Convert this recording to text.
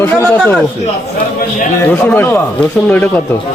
রসুন কত? রসুন ওইটা কত?